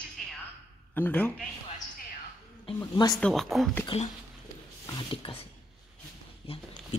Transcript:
Ano daw? Ay, magmas daw ako. Teka lang. Adik kasi. Yan.